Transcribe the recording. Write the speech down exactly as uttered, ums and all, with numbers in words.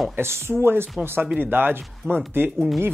É sua responsabilidade manter o nível.